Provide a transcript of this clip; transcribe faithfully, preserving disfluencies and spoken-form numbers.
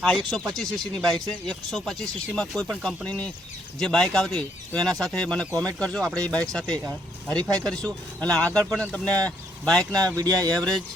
આ એકસો પચીસ સીસીની બાઇક છે. એકસો પચીસ સીસીમાં કોઈ પણ કંપનીની જે બાઇક આવતી તો એના સાથે મને કોમેન્ટ કરજો, આપણે એ બાઇક સાથે અ, હરીફાઈ કરીશું. અને આગળ પણ તમને બાઇકના વિડીયા એવરેજ.